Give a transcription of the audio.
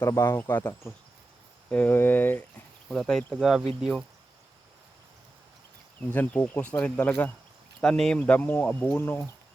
Trabaho ka tapos eh wala tayong taga video. Minsan focus na rin talaga. Tanim, damo, abono.